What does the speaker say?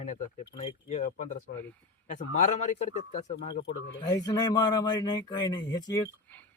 महिन्यात असते, पुन्हा एक 15-16 दिवस असं मारामारी करतात का? असं मागं पुढं झालं? काहीच नाही, मारामारी नाही, काही नाही. ह्याची एक.